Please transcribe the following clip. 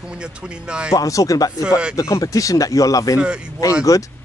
When you're 29. But I'm talking about the competition that you're loving ain't good.